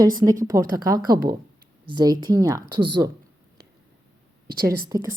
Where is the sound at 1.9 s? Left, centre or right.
Centre.